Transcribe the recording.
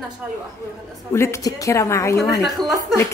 شاي وقهوة وهالقصص. ولك تكرم عيونك. خلصنا. لك.